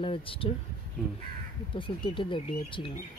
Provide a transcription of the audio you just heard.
வச்சுட்டு இப்போ சுற்றிட்டு இதை இப்படி வச்சுக்கணும்.